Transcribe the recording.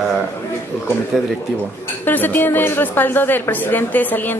El comité directivo. Pero usted tiene el respaldo del presidente saliente.